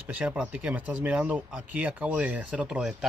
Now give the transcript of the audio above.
Especial para ti que me estás mirando. Aquí acabo de hacer otro detalle.